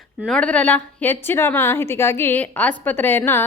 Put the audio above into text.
ನೋಡಿದ್ರಲ್ಲ, ಹೆಚ್ಚಿನ ಮಾಹಿತಿಗಾಗಿ ಆಸ್ಪತ್ರೆಯನ್ನು.